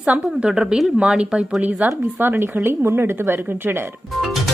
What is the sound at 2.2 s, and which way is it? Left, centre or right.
Speech, right.